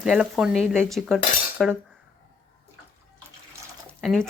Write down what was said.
आपल्याला फोडणी द्यायची कडक आणि.